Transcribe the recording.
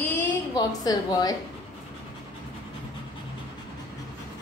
Big boxer boy.